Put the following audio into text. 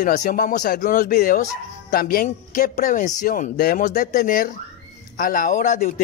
Continuación vamos a ver unos videos también qué prevención debemos de tener a la hora de utilizar.